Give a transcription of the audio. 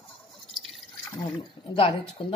గాలించుకుందాం.